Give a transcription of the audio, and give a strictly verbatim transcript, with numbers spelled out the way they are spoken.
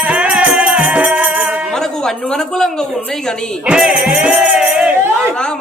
మనకు అన్ని అనుకూలంగా ఉన్నాయి గాని నాదా.